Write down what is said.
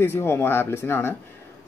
Homo ഹാബിലിസിനാണ്.